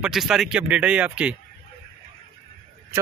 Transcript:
25 तारीख की अपडेट है ये आपकी।